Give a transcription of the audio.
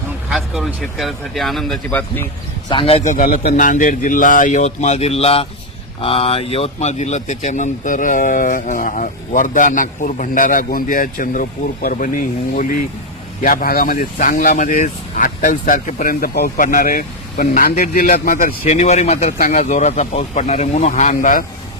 म्हणून खास करून शेतकऱ्यांसाठी आनंदाची बातमी सांगायचं झालं तर नांदेड जिल्हा, यवतमाळ जिल्हा, त्याच्यानंतर वर्धा, नागपूर, भंडारा, गोंदिया, चंद्रपूर, परभणी, हिंगोली या भागामध्ये चांगलामध्ये 28 तारखेपर्यंत पाऊस पडणार आहे. पण नांदेड जिल्ह्यात मात्र शनिवारी मात्र चांगला जोराचा पाऊस पडणार आहे, म्हणून हा अंदाज.